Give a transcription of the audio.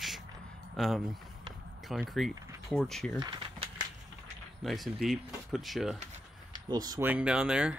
Concrete porch here. Nice and deep. Put you a little swing down there.